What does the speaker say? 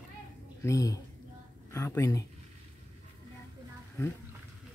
Nih, apa ini?